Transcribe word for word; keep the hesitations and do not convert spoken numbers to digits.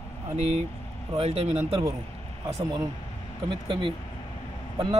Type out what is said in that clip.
आणि रॉयल्टी आम्ही नंतर भरू असं म्हणून कमीत कमी पन्नास.